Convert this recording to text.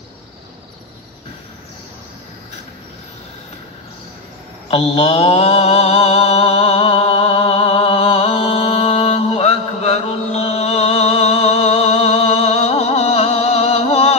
الله أكبر، الله.